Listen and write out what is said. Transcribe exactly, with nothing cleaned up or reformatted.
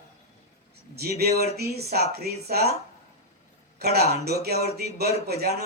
जिभेवरती साखरीचा खडा आणि डोक्यावरती बर्फ. ज्यानं.